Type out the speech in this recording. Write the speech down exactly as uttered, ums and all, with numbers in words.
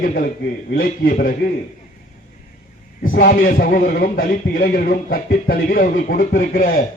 இளைஞர்களுக்கு விளக்கிய பிறகு இஸ்லாமிய சகோதரர்களும் தலித் இளைஞர்களும் கட்டித் தழுவி அவர்கள் கொடுத்திருக்கிற.